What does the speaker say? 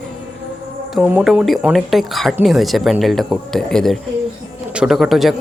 তো মোটামুটি অনেকটাই খাটনি হয়েছে প্যান্ডেলটা করতে এদের। ছোটোখাটো যা।